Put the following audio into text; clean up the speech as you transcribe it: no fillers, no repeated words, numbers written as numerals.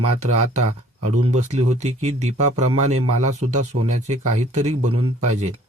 मात्र आता अडून बसली होती की दीपाप्रमाणे मला सुद्धा सोन्याचे काहीतरी बनवून पाहिजे.